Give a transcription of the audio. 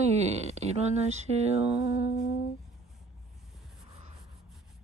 일어나세요.